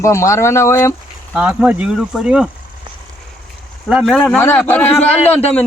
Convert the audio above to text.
પણ મારવાના હોય એમ. આંખમાં જીવડું પડ્યું. લા મેલા ના. મને 2500 આલ દો ને તમે.